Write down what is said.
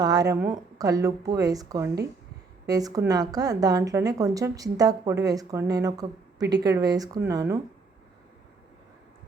కారము, కల్లుప్పు వేసుకోండి. వేసుకున్నాక దాంట్లోనే కొంచెం చింతాకు పొడి వేసుకోండి. నేను ఒక పిడికెడు వేసుకున్నాను.